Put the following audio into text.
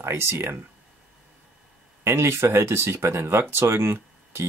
ICM. Ähnlich verhält es sich bei den Werkzeugen, die